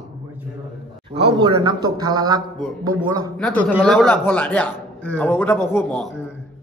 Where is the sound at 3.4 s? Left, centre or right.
Centre.